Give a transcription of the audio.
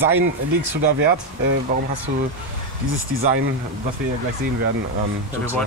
Design legst du da Wert? Warum hast du dieses Design, was wir ja gleich sehen werden? Ja, wir wollten